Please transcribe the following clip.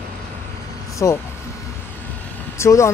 そう。ちょうど。